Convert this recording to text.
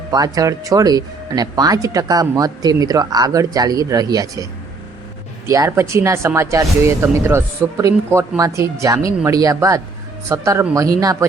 પાછળ છોડી અને 5% મતથી મિત્રો આગળ ચાલી રહ્યા છે. ત્યાર પછીના સમાચાર જોઈએ તો મિત્રો, સુપ્રીમ કોર્ટમાંથી જામીન મળ્યા બાદ 17 મહિના પછી.